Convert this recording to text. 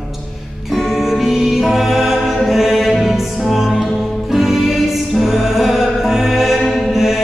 Kyrie eleison, Christe.